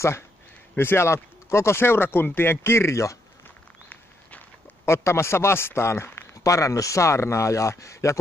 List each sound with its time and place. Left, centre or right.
0.7 s speech: left
3.4 s walk: left
4.8 s speech: left
6.4 s speech: left